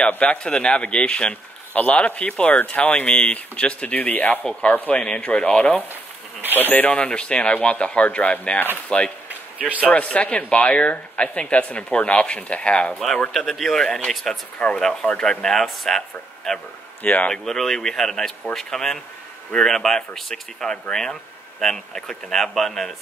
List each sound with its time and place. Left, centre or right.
0.2 s speech: left
1.7 s speech: left
4.5 s speech: left
5.0 s speech: centre
6.6 s speech: left
9.6 s speech: right
9.8 s speech: left
13.5 s speech: centre
17.0 s speech: left
17.3 s speech: centre